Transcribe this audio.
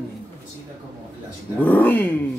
Conocida como la ciudad.